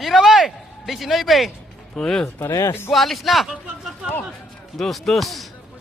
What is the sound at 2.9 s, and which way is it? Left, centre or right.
Speech, centre.